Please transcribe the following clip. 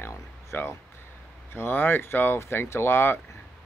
So alright, so thanks a lot.